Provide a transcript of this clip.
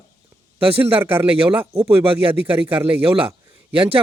तहसीलदार कार्यालय येवला, उपविभागीय अधिकारी कार्यालय येवला यांच्या.